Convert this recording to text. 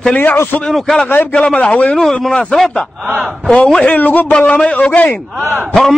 Taliye cusub inuu kala qayb galo madaxweynuhu munaasabadda oo wixii lagu ballamay ogayn.